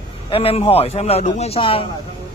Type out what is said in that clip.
Em hỏi xem là đúng hay sai.